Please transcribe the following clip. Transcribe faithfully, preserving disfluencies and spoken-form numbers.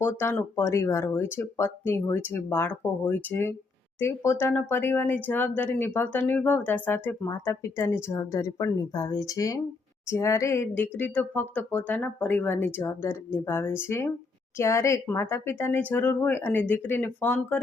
પોતાનો પરિવાર હોય છે, પત્ની હોય છે, બાળકો હોય છે. તે પોતાના પરિવારની જવાબદારી નિભાવતા નિભાવતા સાથે માતા પિતાની જવાબદારી પણ નિભાવે છે. જ્યારે દીકરી તો ફક્ત પોતાના પરિવારની જવાબદારી જ નિભાવે છે. ક્યારેક માતા પિતાની જરૂર હોય અને દીકરીને ફોન કરે.